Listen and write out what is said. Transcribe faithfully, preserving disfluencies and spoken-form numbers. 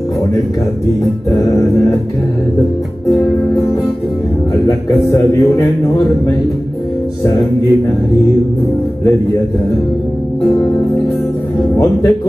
Con el capitán Acab a la caza de un enorme y sanguinario leviatán. Monte.